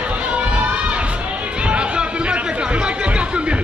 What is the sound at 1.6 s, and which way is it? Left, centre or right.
Chatter, right.